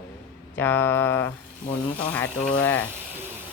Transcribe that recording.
จอหมุนเข้าหาตัว